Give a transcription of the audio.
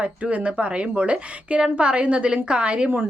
പറ്റൂ എന്ന് പറയുമ്പോൾ കിരൺ പറയുന്നതിലും കാര്യമുണ്ട്.